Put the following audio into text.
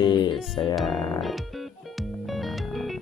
Saya.